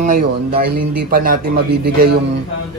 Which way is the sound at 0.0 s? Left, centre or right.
Right.